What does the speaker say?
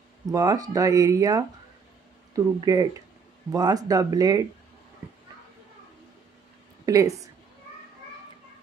Wash the area through grate. Wash the blade place.